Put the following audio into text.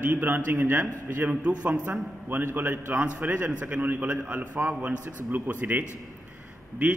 Debranching enzymes, which having two functions. One is called as transferase and second one is called as alpha 1,6 glucosidase. These